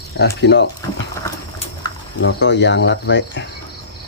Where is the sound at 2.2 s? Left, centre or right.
Left.